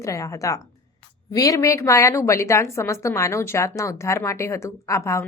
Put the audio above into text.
રહ્યા હતા. વીર મેઘમાયાનું બલિદાન સમસ્ત માનવ જાતના ઉદ્ધાર માટે હતું. આ ભાવના.